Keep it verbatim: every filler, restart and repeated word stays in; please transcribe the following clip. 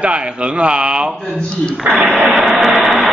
带，很好。电器。